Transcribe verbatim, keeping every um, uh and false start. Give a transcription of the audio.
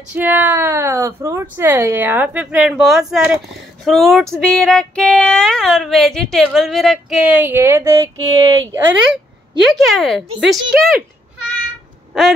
अच्छा फ्रूट्स है यहाँ पे फ्रेंड, बहुत सारे फ्रूट्स भी रखे हैं और वेजिटेबल भी रखे हैं। ये देखिए, अरे ये क्या है? बिस्किट। अरे।